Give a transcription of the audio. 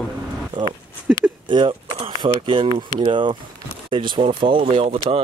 Oh. Yep. Fucking, you know, they just want to follow me all the time.